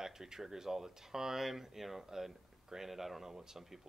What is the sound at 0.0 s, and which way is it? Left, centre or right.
Speech, centre.